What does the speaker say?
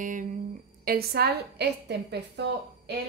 El SAL este empezó el